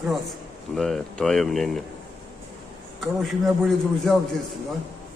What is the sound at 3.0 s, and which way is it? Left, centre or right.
A man's voice, centre.